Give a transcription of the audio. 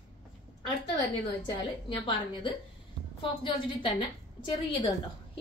അടുത്ത വരുന്നതെന്ന് വെച്ചാൽ ഞാൻ പറഞ്ഞത് ഫോക്സ് ജോർജറ്റിൽ തന്നെ ചെറിയത് കണ്ടോ.